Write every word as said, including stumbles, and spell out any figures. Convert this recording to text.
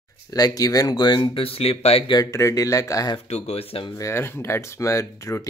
Like even going to sleep, I get ready like I have to go somewhere. That's my routine.